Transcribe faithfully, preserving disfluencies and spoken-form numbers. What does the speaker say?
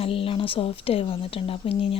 നല്ലോണം സോഫ്റ്റായി വന്നിട്ടുണ്ട്. അപ്പോൾ ഇനി.